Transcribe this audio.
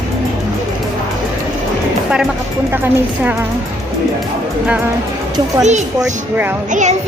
Para makapunta kami sa Tseung Kwan Sport Ground. Ayan.